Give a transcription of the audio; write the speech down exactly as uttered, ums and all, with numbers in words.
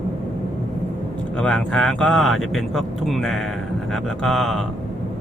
ระหว่างทางก็จะเป็นพวกทุ่งนานะครับ แล้วก็